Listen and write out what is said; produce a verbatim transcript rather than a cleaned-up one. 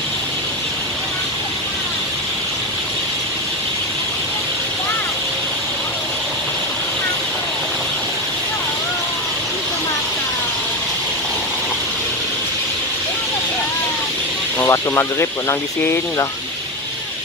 Waktu maghrib nang di sini lah.